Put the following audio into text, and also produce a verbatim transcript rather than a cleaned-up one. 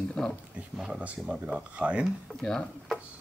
Genau. Ich mache das hier mal wieder rein. Ja.